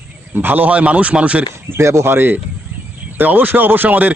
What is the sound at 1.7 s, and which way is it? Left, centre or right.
Speech, right.